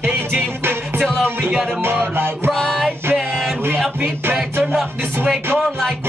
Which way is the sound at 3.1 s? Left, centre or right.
Centre.